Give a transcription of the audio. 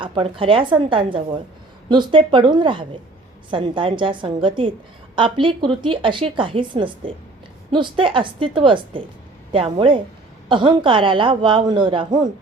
आपण खऱ्या संतांजवळ नुसते पडून राहावे. संतांच्या संगतीत आपली कृती अशी काहीच नसते, नुसते अस्तित्व असते. त्यामुळे अहंकाराला वाव न राहून.